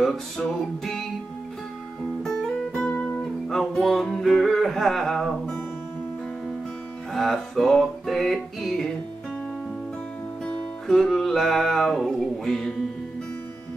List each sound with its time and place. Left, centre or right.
0.0 s music: centre
2.2 s music: centre
2.9 s music: left
3.4 s music: centre
7.2 s music: centre
10.9 s music: centre